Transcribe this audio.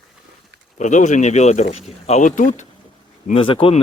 Продовження велодорожки. А отут незаконне.